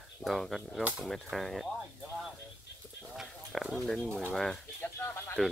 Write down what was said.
Đo cách gốc 1,2 m, 8 đến 13. Từ.